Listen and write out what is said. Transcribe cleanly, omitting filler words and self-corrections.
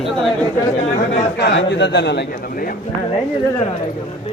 દાદાના લાગ્યા તમને?